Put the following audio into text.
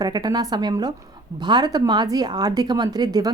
ప్రకటన సమయంలో భారత మాజీ ఆర్థిక మంత్రి.